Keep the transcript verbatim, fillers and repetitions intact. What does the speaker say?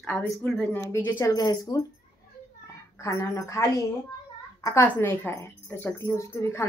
अब स्कूल भेजना है। विजय चल गए स्कूल, खाना वाना खा लिए हैं, आकाश नहीं खाया है तो चलती हूँ उसको भी खाना।